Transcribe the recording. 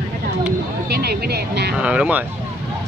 Cái này mới đẹp nè. Ờ đúng rồi.